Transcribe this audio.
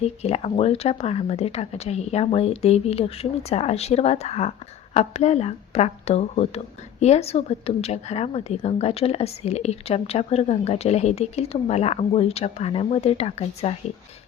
देखील आंघोळीच्या पाण्यामध्ये टाकायचे आहे. यामुळे देवी लक्ष्मीचा आशीर्वाद हा आपल्याला प्राप्त होतो. यासोबत तुमच्या घरामध्ये गंगाजल असेल, एक चमचाभर गंगाजल हे देखील तुम्हाला आंघोळीच्या पाण्यामध्ये टाकायचं आहे.